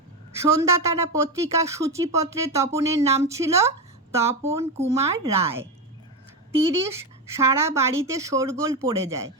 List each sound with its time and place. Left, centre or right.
0.4 s speech: centre
7.3 s speech: centre